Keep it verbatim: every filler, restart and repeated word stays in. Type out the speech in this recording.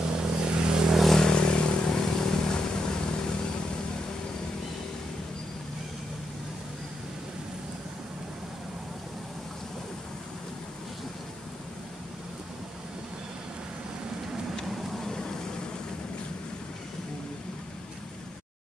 (no speech)